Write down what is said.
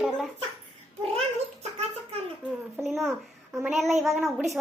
ಎಲ್ಲ. ಫುಲ್ ಇನ್ನು ಮನೆಯೆಲ್ಲ ಇವಾಗ ನಾವು ಗುಡಿಸಿ.